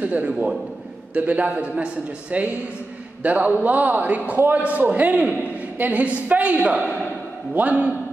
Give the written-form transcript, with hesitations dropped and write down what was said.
To the reward. The beloved Messenger says that Allah records for him in his favor one.